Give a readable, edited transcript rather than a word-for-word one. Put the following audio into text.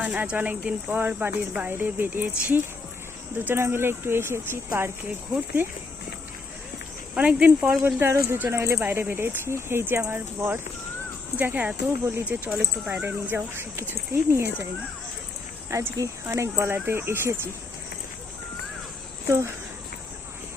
আজ অনেকদিন পর বাড়ির বাইরে বেরিয়েছি, দুজনে মিলে একটু এসেছি পার্কে ঘুরতে। অনেকদিন পর বলতে আরও দুজনে মিলে বাইরে বেরিয়েছি। এই যে আমার বর, যাকে এত বলি যে চল একটু বাইরে নিয়ে যাও, সে কিছুতেই নিয়ে যায় না। আজকে অনেক বলাতে এসেছি। তো।